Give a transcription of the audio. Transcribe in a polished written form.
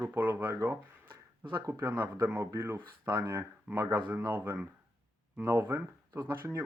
Polowego, zakupiona w Demobilu w stanie magazynowym nowym, to znaczy nie.